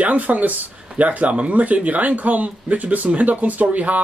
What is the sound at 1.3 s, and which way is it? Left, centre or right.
Speech, right.